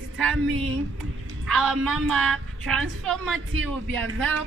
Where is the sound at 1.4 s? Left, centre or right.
Centre.